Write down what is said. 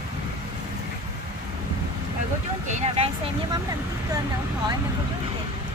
Rồi cô chú anh chị nào đang xem nhớ bấm đăng ký kênh để ủng hộ em nha cô chú anh chị.